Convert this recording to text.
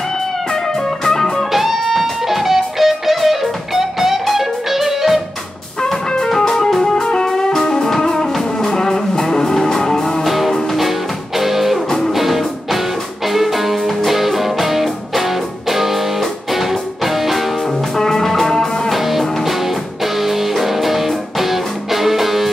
(no speech)